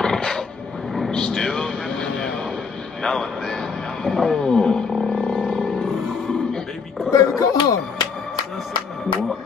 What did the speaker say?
Still now and then. Baby, come.